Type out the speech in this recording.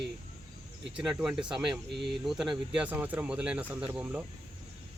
ఇచ్చినటువంటి సమయం ఈ నూతన విద్యా సంవత్సరం మొదలైన సందర్భంలో.